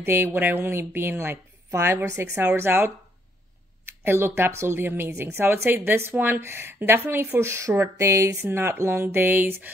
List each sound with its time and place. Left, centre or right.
0.0 s speech: right